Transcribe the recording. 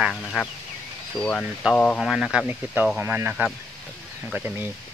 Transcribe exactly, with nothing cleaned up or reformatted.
างนะครับ ส่วนตอของมันนะครับ นี่คือตอของมันนะครับ มันก็จะมี